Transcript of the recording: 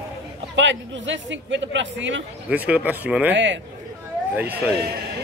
Rapaz, de 250 pra cima. 250 pra cima, né? É. É isso aí.